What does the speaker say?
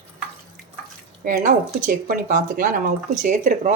வேணால் உப்பு செக் பண்ணி பார்த்துக்கலாம். நம்ம உப்பு சேர்த்துருக்குறோம்.